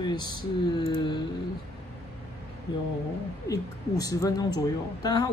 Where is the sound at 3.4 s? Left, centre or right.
Centre.